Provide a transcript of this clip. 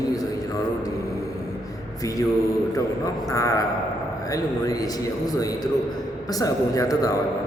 ဆိုရင်ကျွန်တော်တို့ဒီဗီဒီယိုတော့ပေါ့နော်ငှားတာပေါ့နော်အဲ့လိုမျိုးလေးတွေရှိတယ်အခုဆိုရင်သူတို့ပိုက်ဆံအကုန်ကျသက်သာပါပေါ့။